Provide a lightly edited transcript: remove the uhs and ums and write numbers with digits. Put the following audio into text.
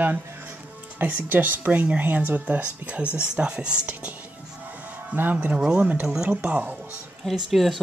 Done. I suggest spraying your hands with this because this stuff is sticky. Now I'm going to roll them into little balls. I just do this.